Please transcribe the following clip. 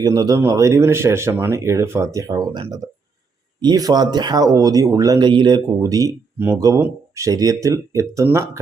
മഗ്രിബിന് ശേഷമാണ് 7 ഫാത്തിഹ ഓതേണ്ടത്. ഈ ഫാത്തിഹ ഓതി ഉള്ളം കൈയിലേക്ക് ഊതി മുഖവും ശരീരത്തിൽ എത്തുന്ന